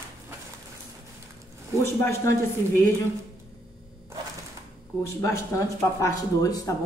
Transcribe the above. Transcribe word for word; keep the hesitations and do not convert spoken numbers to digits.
Curte bastante esse vídeo. Curte bastante pra parte dois, tá bom?